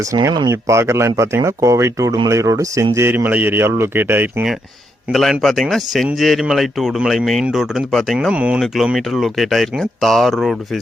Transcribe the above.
நம்ம பார்க்குற லைன் பார்த்தீங்கன்னா கோவை டு உடுமலை ரோடு செஞ்சேரிமலை ஏரியாவில் லொக்கேட் ஆயிருக்குங்க. இந்த லைன் பார்த்தீங்கன்னா செஞ்சேரிமலை டு உடுமலை மெயின் ரோடுலேருந்து பார்த்தீங்கன்னா 3 கிலோமீட்டர் லொக்கேட் ஆயிருக்குங்க. தார் ரோடு.